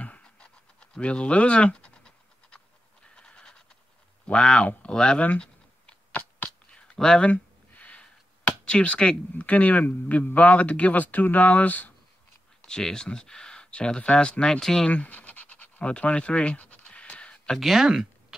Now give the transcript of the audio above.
Real loser. Wow. 11. 11. Cheapskate couldn't even be bothered to give us $2. Jesus. Check out the fast 19 or 23. Again,